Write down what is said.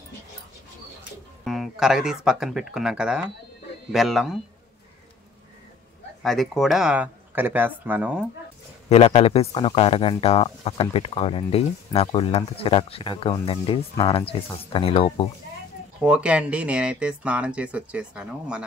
కరగదీసి పక్కన పెట్టుకున్నాం కదా బెల్లం, అది కూడా కలిపేస్తున్నాను. ఇలా కలిపేసుకుని ఒక అరగంట పక్కన పెట్టుకోవాలండి. నాకు ఒళ్ళంతా చిరాకు చిరాకుగా ఉందండి, స్నానం చేసి వస్తాను ఈ లోపు. ఓకే అండి, నేనైతే స్నానం చేసి వచ్చేసాను. మన